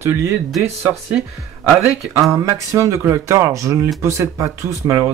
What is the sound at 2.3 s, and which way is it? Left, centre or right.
Speech, right.